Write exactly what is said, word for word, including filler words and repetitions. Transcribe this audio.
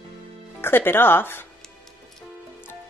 Clip it off.